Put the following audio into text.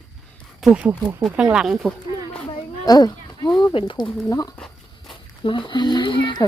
ผู้ทางหลังผู้ เออโอ้เป็นภูมิเนาะ มามามามาไป